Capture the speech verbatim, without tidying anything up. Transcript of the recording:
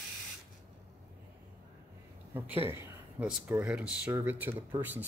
Okay, let's go ahead and serve it to the person.